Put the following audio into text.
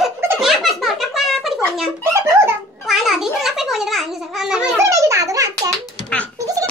Questa è acqua sporca, acqua di fogna. Questo è crudo. Guarda, addirittura l'acqua di fogna davanti. Mamma mia. Tu mi hai aiutato, grazie. Mi dici che